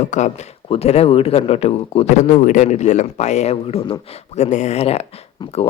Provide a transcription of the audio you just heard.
നോക്കാം. കുതിര വീട് കണ്ടോട്ടെ. കുതിരൊന്നും വീട് കണ്ടിട്ടില്ലല്ലോ, പഴയ വീടൊന്നും. നമുക്ക് നേരെ നമുക്ക്.